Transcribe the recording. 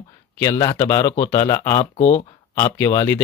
कि अल्लाह तबारक व तआला आपको, आपके वालिदैन।